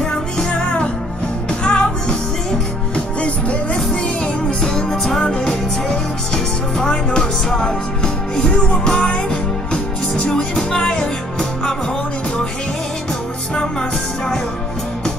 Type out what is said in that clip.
Down the aisle, I will think there's better things in the time that it takes just to find your size. You were mine, just to admire. I'm holding your hand, no, it's not my style.